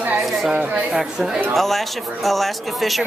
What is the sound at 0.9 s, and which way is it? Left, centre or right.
Speech, centre.